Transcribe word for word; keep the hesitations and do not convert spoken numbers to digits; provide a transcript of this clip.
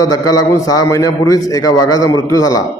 धक्का लागून सहा महिन्यांपूर्वीच एका वाघाचा मृत्यू झाला.